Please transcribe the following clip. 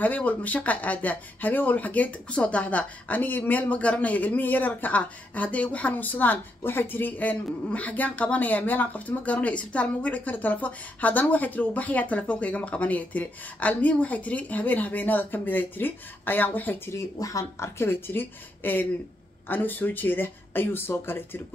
Habeen walba mashaqa aadaa, habeen walba xageed kusoo daahdaa? Anigii meel ma garanayo, ilmihii yararka ah hadday igu xanuunsadaan, waxay tiri, xageen qabanaya? Meelaan qabto ma garanayo, isbitaal ma wici karo, telefoon. Haddana waxay tiri, wuu baxayaa, telefoonka igama qabanaya, tiri. Almuhiim, waxay tiri, habeen habeenada ka miday, tiri, ayaan waxay tiri waxaan arkay, bay tiri, anuu soo jeeda ayuu soo galay, tiri.